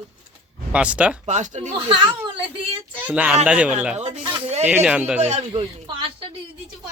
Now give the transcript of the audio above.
পাঁচটা? পাঁচটা ডিম দিয়েছে। বলে দিয়েছে। না, আন্দাজে বললাম। ও নিজে এমনি আন্দাজে। আমি কইনি। পাঁচটা ডিম দিচ্ছি।